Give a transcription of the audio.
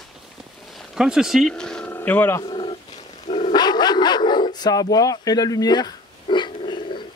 Comme ceci, et voilà. Ça aboie et la lumière.